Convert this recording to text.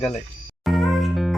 Galai.